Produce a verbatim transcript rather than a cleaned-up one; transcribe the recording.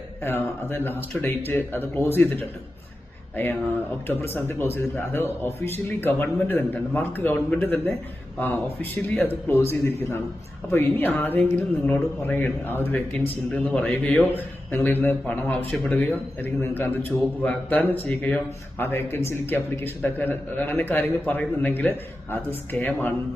അത് last date അത് close ചെയ്തിട്ടുണ്ട്. October seventh close ചെയ്തിട്ടുണ്ട്. അത് ഒഫീഷ്യലി ഗവൺമെന്റ് തന്നെ, ഡെൻമാർക്ക് ഗവൺമെന്റ് തന്നെ ഒഫീഷ്യലി അത് ക്ലോസ് ചെയ്തിരിക്കുന്നതാണ്. അപ്പൊ ഇനി ആരെങ്കിലും നിങ്ങളോട് പറയുകയാണ് ആ ഒരു വേക്കൻസി ഉണ്ട് എന്ന് പറയുകയോ, നിങ്ങളിൽ നിന്ന് പണം ആവശ്യപ്പെടുകയോ, അല്ലെങ്കിൽ നിങ്ങൾക്ക് അത് ജോബ് വാഗ്ദാനം ചെയ്യുകയോ, ആ വേക്കൻസിയിലേക്ക് ആപ്ലിക്കേഷൻ ഉണ്ടാക്കാൻ അങ്ങനെ കാര്യങ്ങൾ പറയുന്നുണ്ടെങ്കിൽ അത് സ്കാം ആണ്.